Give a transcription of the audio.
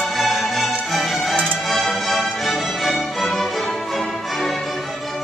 (no speech)